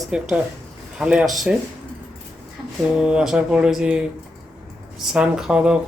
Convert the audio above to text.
আজকে একটা হালে আসছে, তো আসার পর ওই যে স্নান খাওয়া দাওয়া।